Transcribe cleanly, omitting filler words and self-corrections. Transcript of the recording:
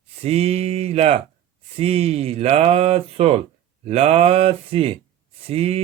Si, la, si, la, sol, la, si, si.